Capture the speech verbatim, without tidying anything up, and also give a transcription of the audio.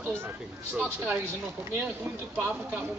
Straks krijgen ze nog wat meer groenten, paprika.